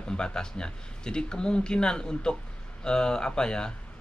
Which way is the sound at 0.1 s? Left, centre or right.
Centre.